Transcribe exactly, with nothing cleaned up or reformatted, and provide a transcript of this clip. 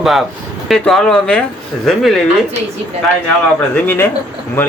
બાપ. તો હાલો અમે જમી લેવી. કાંઈ નહીં, હાલો આપણે જમીને મળી.